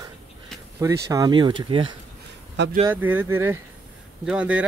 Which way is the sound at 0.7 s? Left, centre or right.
Centre.